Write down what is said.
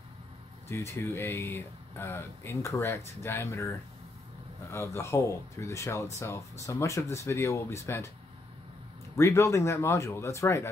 due to a incorrect diameter of the hole through the shell itself. So much of this video will be spent rebuilding that module. That's right.